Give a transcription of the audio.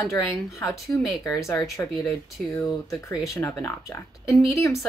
Wondering how two makers are attributed to the creation of an object. In mediums